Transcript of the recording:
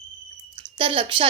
तर लक्षात.